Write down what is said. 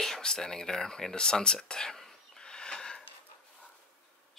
Standing there in the sunset.